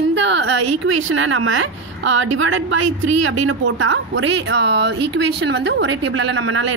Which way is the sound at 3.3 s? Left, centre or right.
Right.